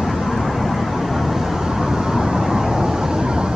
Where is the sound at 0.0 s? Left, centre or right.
Centre.